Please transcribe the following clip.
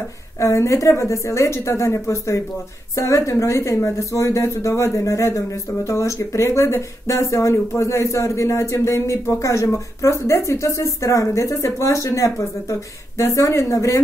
Ne treba da se leči, tada ne postoji bol. Savetujem roditeljima da svoju decu dovode na redovne stomatološke preglede, da se oni upoznaju sa ordinacijom, da im mi pokažemo. Prosto deci je to sve strano, deca se plaše nepoznatog, da se oni na vreme